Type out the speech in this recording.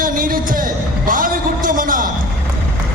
నీరిచ్చే బావి గుర్తు మన.